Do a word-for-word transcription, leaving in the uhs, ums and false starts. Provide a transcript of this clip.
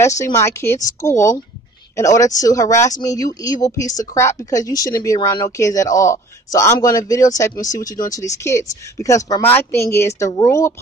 Especially my kids' school, in order to harass me, you evil piece of crap, because you shouldn't be around no kids at all. So I'm gonna videotape and see what you're doing to these kids. Because for my thing is the rule.